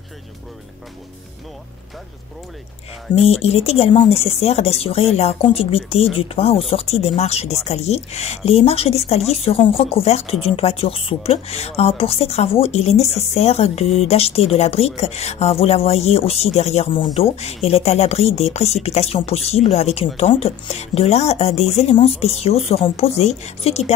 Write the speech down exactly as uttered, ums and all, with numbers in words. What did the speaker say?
Mais il est également nécessaire d'assurer la contiguïté du toit aux sorties des marches d'escalier. Les marches d'escalier seront recouvertes d'une toiture souple. Pour ces travaux, il est nécessaire d'acheter de la brique. Vous la voyez aussi derrière mon dos. Elle est à l'abri des précipitations possibles avec une tente. De là, des éléments spéciaux seront posés, ce qui